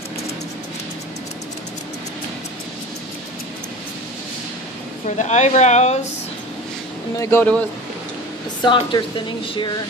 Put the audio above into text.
For the eyebrows, I'm going to go to a softer thinning shear.